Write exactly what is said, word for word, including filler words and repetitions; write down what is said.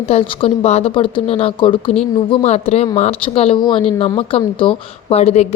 తలుచుకొని బాధపడుతున్న నా కొడుకుని నువ్వు మాత్రమే మార్చగలవు అని నమ్మకంతో వాడి దగ్గర.